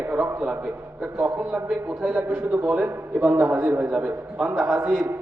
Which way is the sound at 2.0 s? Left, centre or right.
Centre.